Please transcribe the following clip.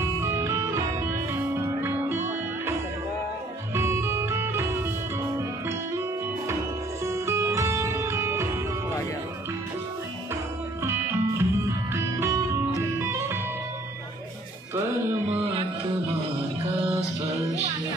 परमात्मा का स्पर्श।